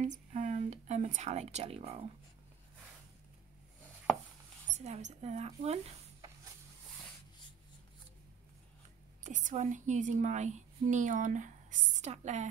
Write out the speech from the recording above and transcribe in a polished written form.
And a metallic jelly roll. So there was that one. This one using my neon Staedtler